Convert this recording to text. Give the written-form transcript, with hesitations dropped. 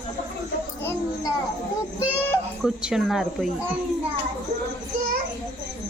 కూర్చున్నారు పోయి.